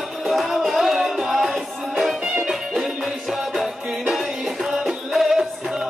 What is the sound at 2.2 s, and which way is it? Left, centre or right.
Music, centre.